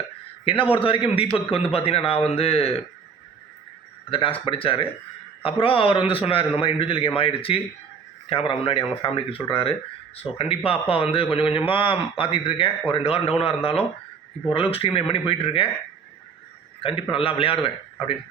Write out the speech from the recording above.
என்னை பொறுத்த வரைக்கும் தீபக் வந்து பார்த்தீங்கன்னா, நான் வந்து அந்த டாஸ்க் படித்தார். அப்புறம் அவர் வந்து சொன்னார், இந்த மாதிரி இண்டிவிஜுவல் கேம் ஆகிடுச்சு, கேமரா முன்னாடி அவங்க ஃபேமிலிக்கு சொல்கிறாரு. ஸோ கண்டிப்பாக அப்பா வந்து கொஞ்சம் கொஞ்சமாக மாற்றிட்டு இருக்கேன். ஒரு 2 வாரம் டவுனாக இருந்தாலும் இப்போ ஓரளவுக்கு ஸ்ட்ரீம்லைன் பண்ணி போயிட்டுருக்கேன். கண்டிப்பாக நல்லா விளையாடுவேன் அப்படின்னு.